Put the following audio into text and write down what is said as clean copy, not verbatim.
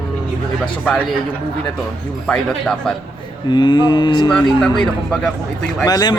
Yung iba. So bale, yung movie na to, yung pilot dapat. Kasi makikita mo yun, na kumbaga kung ito yung Malay mo.